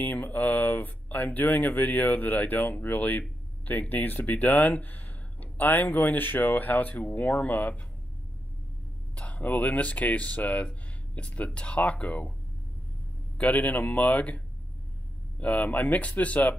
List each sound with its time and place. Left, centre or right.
0.0 s speech: left
9.1 s speech: left
13.4 s speech: left